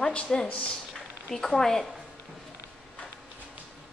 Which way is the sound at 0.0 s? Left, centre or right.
Left.